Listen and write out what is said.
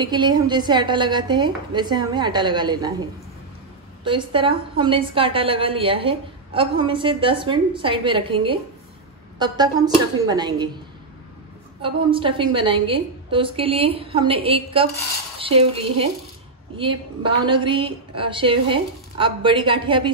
के लिए हम जैसे आटा लगाते हैं वैसे हमें आटा लगा लेना है। तो इस तरह हमने इसका आटा लगा लिया है। अब हम इसे 10 मिनट साइड में रखेंगे, तब तक हम स्टफिंग बनाएंगे। अब हम स्टफिंग बनाएंगे तो उसके लिए हमने 1 कप सेव ली है। ये भावनगरी सेव है, आप बड़ी गाठिया भी।